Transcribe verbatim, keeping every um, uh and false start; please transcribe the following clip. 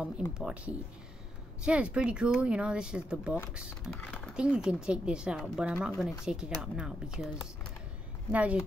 Importy. So yeah, it's pretty cool. You know, this is the box. I think you can take this out, but I'm not gonna take it out now because that just